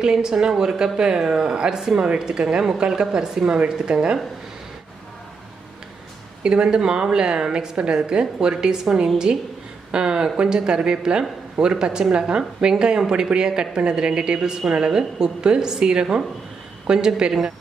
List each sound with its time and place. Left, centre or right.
0.0 s a woman's voice: centre
6.4 s a woman's voice: right